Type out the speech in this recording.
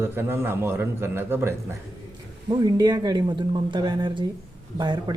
विरोधकांना नामहरण करण्याचा प्रयत्न आहे. मग इंडिया आघाडीमधून ममता बॅनर्जी बाहेर पडल्या.